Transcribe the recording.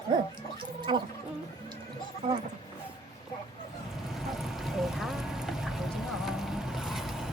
대하 갑오징어.